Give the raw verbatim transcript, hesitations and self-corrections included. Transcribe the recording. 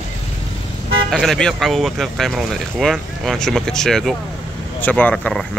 أغلبية لقاو واكله القيمرون الاخوان، وأنتم كتشاهدوا تبارك الرحمن.